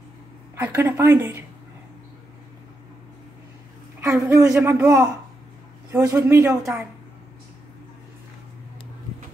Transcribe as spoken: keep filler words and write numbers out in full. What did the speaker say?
I couldn't find it. I, it was in my bra. It was with me the whole time.